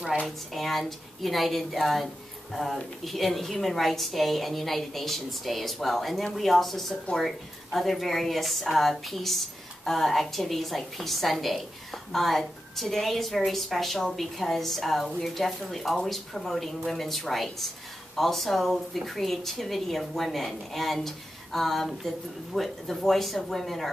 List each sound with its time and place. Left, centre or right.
0.6 s speech: centre